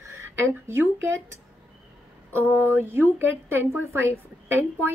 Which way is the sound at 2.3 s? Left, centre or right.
Right.